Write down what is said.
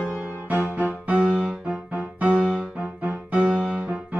(no speech)